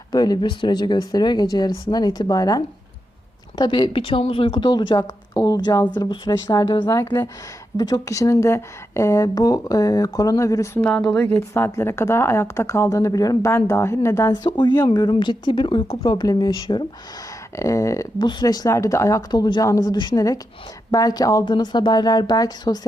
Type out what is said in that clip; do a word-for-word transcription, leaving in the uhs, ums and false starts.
Böyle bir süreci gösteriyor gece yarısından itibaren. Tabii birçoğumuz uykuda olacak olacağızdır bu süreçlerde. Özellikle birçok kişinin de e, bu e, koronavirüsünden dolayı geç saatlere kadar ayakta kaldığını biliyorum. Ben dahil nedense uyuyamıyorum. Ciddi bir uyku problemi yaşıyorum. E, bu süreçlerde de ayakta olacağınızı düşünerek belki aldığınız haberler, belki sosyal